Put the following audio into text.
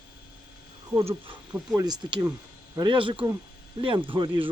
Ходжу по полі з таким режиком, ленту ріжу.